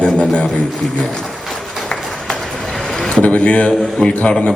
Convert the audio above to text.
തന്നെ അറിയിക്കുകയാണ്. ഒരു വലിയ ഉദ്ഘാടന.